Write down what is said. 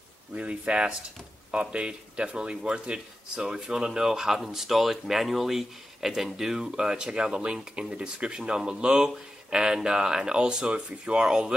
Really fast update, definitely worth it. So if you want to know how to install it manually, and then do check out the link in the description down below. And also if you are already